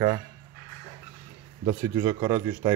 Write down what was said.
Dosyć dużo korozji już tutaj.